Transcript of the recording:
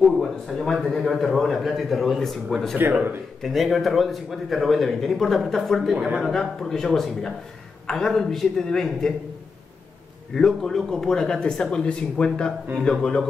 Uy, bueno, salió mal, tenía que haberte robado la plata y te robé el de 50. O sea, tendría que haberte robado el de 50 y te robé el de 20. No importa, apretá fuerte la mano acá porque yo hago así, mirá. Agarro el billete de 20, lo coloco por acá, te saco el de 50 y lo coloco.